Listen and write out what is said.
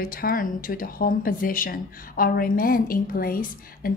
Return to the home position or remain in place.